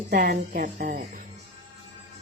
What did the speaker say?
ตาลกับ